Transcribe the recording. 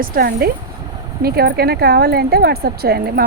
అండి. మీకు ఎవరికైనా కావాలంటే వాట్సాప్ చేయండి. మా.